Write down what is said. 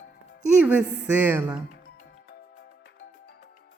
і весела.